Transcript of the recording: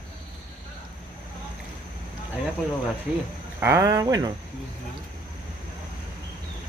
Allá por los García. Ah, bueno.